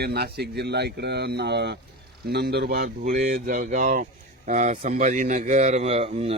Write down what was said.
नाशिक जिल्हा, इकडं नंदुरबार, धुळे, जळगाव, संभाजीनगर.